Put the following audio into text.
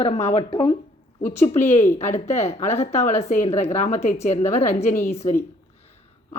மாவட்டம் உச்சிப்புளியை அடுத்த அழகத்தாவலசை என்ற கிராமத்தைச் சேர்ந்தவர் ரஞ்சனி ஈஸ்வரி.